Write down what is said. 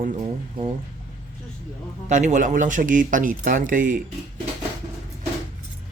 Oh. Tani wala mo lang siya gipanitan kay.